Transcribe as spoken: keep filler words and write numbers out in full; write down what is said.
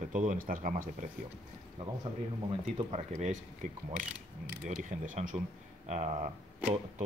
Todo en estas gamas de precio. Lo vamos a abrir en un momentito para que veáis que, como es de origen de Samsung, uh, to, todo.